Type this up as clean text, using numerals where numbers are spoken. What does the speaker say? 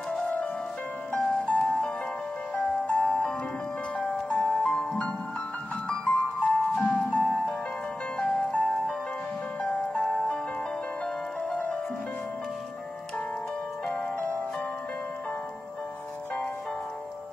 (no speech)